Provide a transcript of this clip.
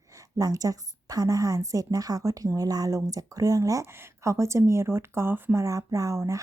หลังจากทานอาหารเสร็จนะคะ ก็ถึงเวลาลงจากเครื่องและเขาก็จะมีรถกอล์ฟมารับเรานะคะ